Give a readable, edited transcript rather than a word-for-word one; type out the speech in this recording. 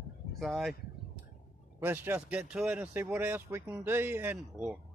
So let's just get to it and see what else we can do, and or